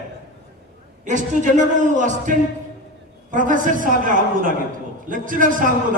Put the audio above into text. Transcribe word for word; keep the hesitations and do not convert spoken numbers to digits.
ಎಷ್ಟು ಜನರು assistant professors ಆಗ ಆಗ್ಬೋದಾಗಿತ್ತು, ಲೆಕ್ಚರರ್ಸ್ ಆಗ್ಬೋದಾಗಿತ್ತು.